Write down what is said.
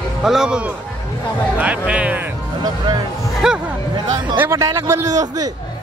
Hello बोल दो। Hi friend. Hello friends. एक बार डायलॉग बोल दे दोस्ती।